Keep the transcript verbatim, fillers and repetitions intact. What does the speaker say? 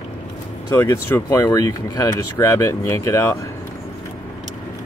Until it gets to a point where you can kind of just grab it and yank it out.